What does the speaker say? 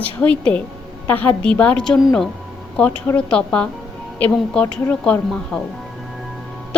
হইতে তাহা দিবার জন্য কঠোর তপা এবং কঠোর কর্মা হও।